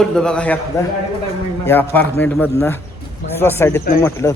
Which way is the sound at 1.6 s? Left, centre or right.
Centre.